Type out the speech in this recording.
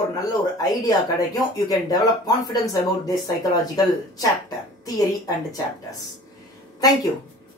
ஒரு நல்ல ஒரு idea கிடைக்கும். You can develop confidence about this psychological chapter, theory and chapters. Thank you.